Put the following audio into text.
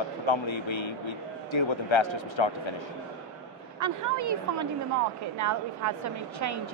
Predominantly we deal with investors from start to finish. And how are you finding the market now that we've had so many changes?